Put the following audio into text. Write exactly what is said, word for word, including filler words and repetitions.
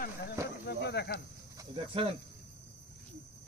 দেখান। দেখছেন?